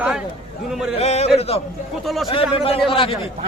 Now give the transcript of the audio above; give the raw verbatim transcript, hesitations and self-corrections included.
দুই নম্বরে কত লস সেটা আমরা জানি, মালিক জানে।